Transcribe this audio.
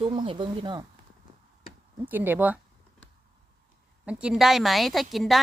ซูมมาให้เบิ่งพี่น้อง มันกินได้บ่ มันกินได้ไหม ถ้ากินได้